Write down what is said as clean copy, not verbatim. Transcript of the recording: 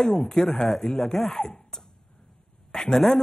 ينكرها إلا جاحد. إحنا لا.